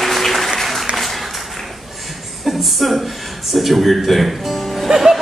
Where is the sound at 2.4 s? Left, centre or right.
Centre.